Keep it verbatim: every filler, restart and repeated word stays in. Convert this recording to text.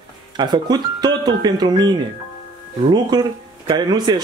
Ai făcut totul pentru mine, lucruri care nu se